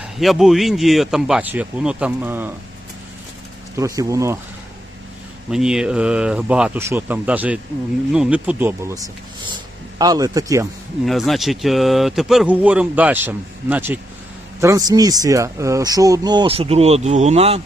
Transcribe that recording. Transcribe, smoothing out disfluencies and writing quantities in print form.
Я був в Індії, я там бачив, як воно там трохи воно мені багато що там даже, ну, не подобалося. Але таке, значить, тепер говоримо далі. Значить, трансмісія, що одного, що другого двигуна.